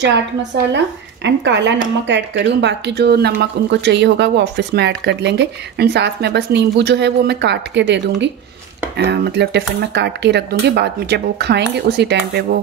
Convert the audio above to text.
Chaat masala and काला नमक add करूँ, बाकी जो नमक उनको चाहिए होगा वो ऑफिस में ऐड कर लेंगे। एंड साथ में बस नींबू जो है वो मैं काट के दे दूँगी, मतलब टिफ़िन में काट के रख दूँगी, बाद में जब वो खाएंगे उसी टाइम पे वो।